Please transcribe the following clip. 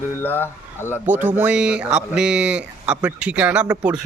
আলহামদুলিল্লাহ, আল্লাহ। প্রথমেই আপনি আপনার ঠিকানাটা, আপনার পরিচয়।